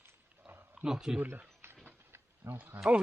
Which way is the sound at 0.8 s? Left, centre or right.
Centre.